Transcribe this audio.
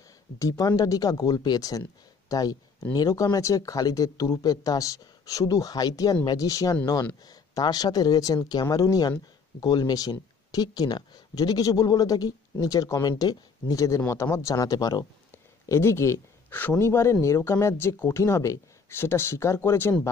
Dipanda ডিকা গোল পেয়েছেন। তাই নেরোকা ম্যাচে খালিদের তুরুপের তাস শুধু হাইতিয়ান ম্যাজিশিয়ান নন, তার সাথে রয়েছেন Cameroonian goal machine. ঠিক কিনা? যদি কিছু ভুল বলে থাকি নিচের কমেন্টে নিজেদের মতামত জানাতে পারো। এদিকে শনিবারের নেরোকা ম্যাচ যে কঠিন হবে সেটা স্বীকার করেছেন।